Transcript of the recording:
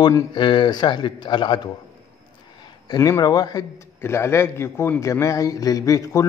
سهلة العدوى. النمرة واحد، العلاج يكون جماعي للبيت كله.